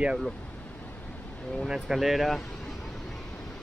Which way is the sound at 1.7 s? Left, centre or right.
Centre.